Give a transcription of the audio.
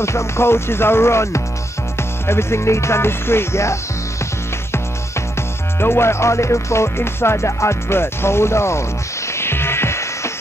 Some coaches are run. Everything neat and discreet, yeah? Don't worry, all the info inside the advert. Hold on.